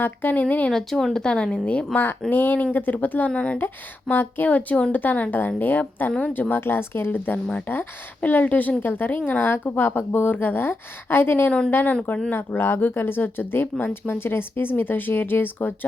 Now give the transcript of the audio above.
అక్క అనింది నేను వచ్చి వండుతాననింది. నేను ఇంకా తిరుపతిలో ఉన్నానంటే మా అక్కే వచ్చి వండుతానంటదండి. తను జుమ్మా క్లాస్కి వెళ్ళుద్ది అనమాట. పిల్లలు ట్యూషన్కి వెళ్తారు. ఇంకా నాకు పాపకు బోర్ కదా, అయితే నేను వండాను అనుకోండి నాకు వ్లాగు కలిసి వచ్చుద్ది, మంచి మంచి రెసిపీస్ మీతో షేర్ చేసుకోవచ్చు.